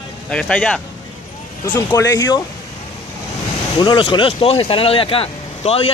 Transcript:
La que está allá. Esto es un colegio. Uno de los colegios, todos están al lado de acá. Todavía.